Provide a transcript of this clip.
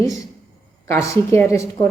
কাশিকে arrest করে।